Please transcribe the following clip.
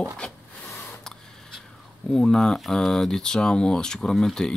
Una diciamo sicuramente.